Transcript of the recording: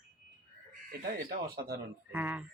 এটা এটা অসাধারণ। হ্যাঁ।